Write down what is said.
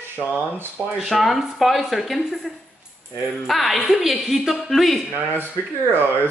Sean Spicer. Sean Spicer. ¿Quién es ese? Ah, ese viejito. Luis. No, no, Speaker.